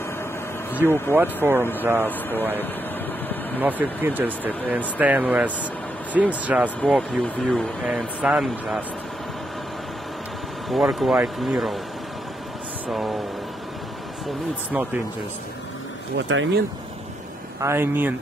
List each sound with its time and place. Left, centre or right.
0.8 s speech: centre
1.1 s speech: centre
1.6 s speech: centre
3.5 s speech: centre
10.7 s speech: centre
12.8 s speech: centre
16.2 s speech: right
17.6 s speech: centre